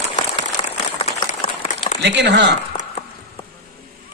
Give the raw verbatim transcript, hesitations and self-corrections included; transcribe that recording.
लेकिन हां।